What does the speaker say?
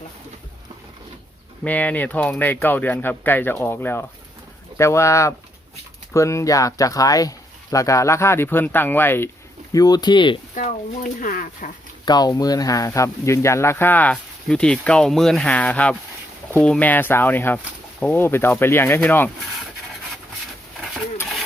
แม่นี่ท้องได้9 เดือนครับใกล้จะออกแล้ว แต่ว่าเพิ่นอยากจะขายแล้วก็ราคาที่เพิ่นตั้งไว้อยู่ที่ 95,000ค่ะ 95,000ครับ ยืนยันราคาอยู่ที่95,000ครับ คู่แม่สาวนี่ครับ โอ้ไปเอาไปเลี้ยงได้พี่น้อง